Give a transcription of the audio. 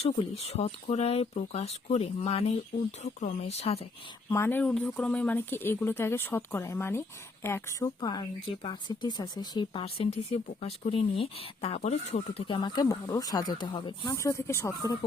অংশগুলি শতকরায় প্রকাশ করে মানের ঊর্ধ্বক্রমে সাজায়। মানের ঊর্ধ্বক্রমে মানে কি, এগুলোকে আগে শতকরায় মানে 100 যে পার্সেন্টেজ আছে সেই পার্সেন্টেজে প্রকাশ করে নিয়ে তারপরে ছোট থেকে আমাকে বড় সাজাতে হবে। অংশ থেকে শতকরা।